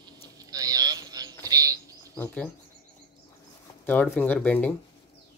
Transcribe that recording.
I am hungry. Okay, third finger bending.